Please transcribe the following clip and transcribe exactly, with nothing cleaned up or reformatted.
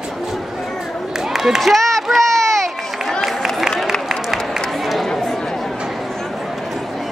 Good job, Rach!